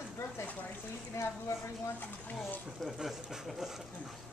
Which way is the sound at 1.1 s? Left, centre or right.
Left.